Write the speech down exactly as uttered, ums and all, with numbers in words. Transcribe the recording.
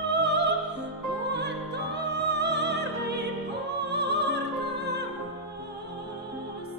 Quant'armi porterò.